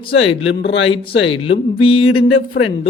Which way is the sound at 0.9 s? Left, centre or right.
Left.